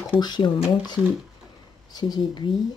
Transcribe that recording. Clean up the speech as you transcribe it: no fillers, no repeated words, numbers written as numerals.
Crochet ont monté ces aiguilles.